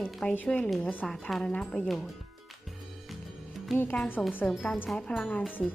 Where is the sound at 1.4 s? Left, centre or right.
Centre.